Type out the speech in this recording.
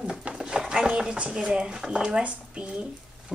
I needed to get a USB.